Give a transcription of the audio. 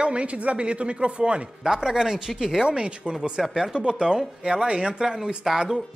Realmente desabilita o microfone. Dá para garantir que realmente quando você aperta o botão, ela entra no estado